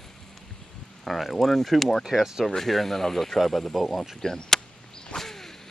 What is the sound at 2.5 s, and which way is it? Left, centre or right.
Speech, centre.